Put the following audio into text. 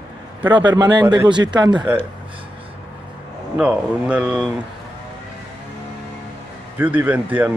Però permanente così tanto? No, più di 20 anni.